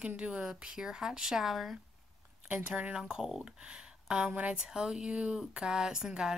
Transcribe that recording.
Can do a pure hot shower and turn it on cold. When I tell you guys and